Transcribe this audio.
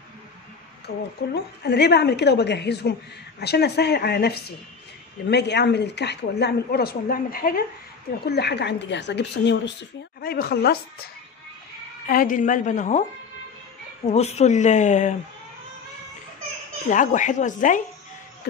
كور كله. أنا ليه بعمل كده وبجهزهم؟ عشان أسهل على نفسي لما اجي اعمل الكحك ولا اعمل قرص ولا اعمل حاجة تبقى كل حاجة عندي جاهزة. أجيب صينية وارص فيها. حبايبي خلصت، ادي الملبن اهو، وبصوا العجوه حلوة إزاي.